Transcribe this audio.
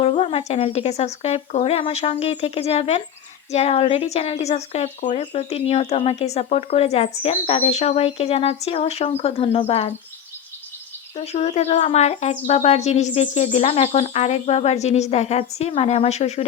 করব আমার চ্যানেলটিকে সাবস্ক্রাইব করে আমার সঙ্গেই থেকে যাবেন। যারা অলরেডি চ্যানেলটি সাবস্ক্রাইব করে প্রতিনিয়ত আমাকে সাপোর্ট করে যাচ্ছেন তাদের সবাইকে জানাচ্ছি অসংখ্য ধন্যবাদ। তো শুরুতে তো আমার এক বাবার জিনিস দেখিয়ে দিলাম, এখন আরেক বাবার জিনিস দেখাচ্ছি, মানে আমার শ্বশুর।